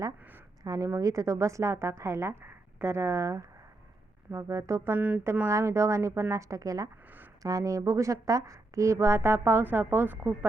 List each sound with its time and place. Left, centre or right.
0.6 s a woman's voice: right
0.9 s speech: right
4.9 s speech: centre
5.5 s speech: right